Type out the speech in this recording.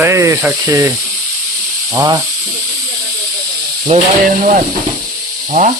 Hei, sakhi. Ha? Loi ba yen wan. Ha?